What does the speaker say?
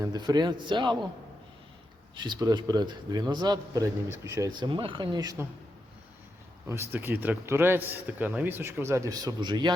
Диференціалу. 6 передач вперед, 2 назад. Передній міст включається механічно. Ось такий тракторець, така навісочка взаді, все дуже якісно.